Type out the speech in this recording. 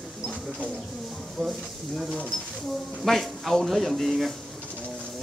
ไม่เอาเนื้ออย่างดีไง